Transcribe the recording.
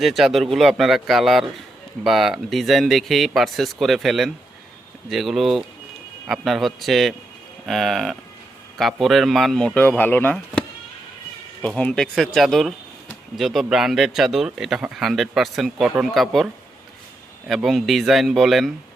যে চাদরগুলো আপনারা কালার বা ডিজাইন দেখেই পারচেস করে ফেলেন, যেগুলো আপনার হচ্ছে কাপড়ের মান মোটেও ভালো না। তো হোমটেক্সের চাদর যেহেতু ব্র্যান্ডেড চাদর, এটা 100% কটন কাপড় এবং ডিজাইন বলেন।